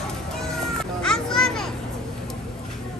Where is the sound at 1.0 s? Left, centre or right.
Centre.